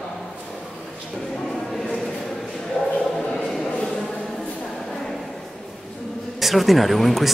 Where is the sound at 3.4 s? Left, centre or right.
Centre.